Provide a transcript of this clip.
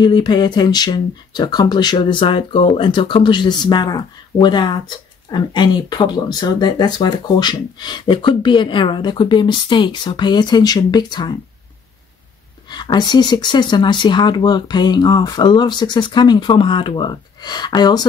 Really pay attention to accomplish your desired goal and to accomplish this matter without any problem. So that's why the caution. There could be an error, there could be a mistake, so pay attention big time. I see success and I see hard work paying off. A lot of success coming from hard work. I also